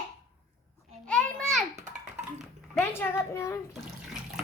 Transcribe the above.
Eymen. Ben şaka atmıyorum ki.